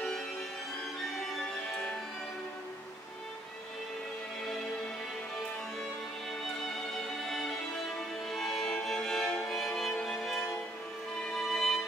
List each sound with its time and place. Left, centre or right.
6.9 s music: centre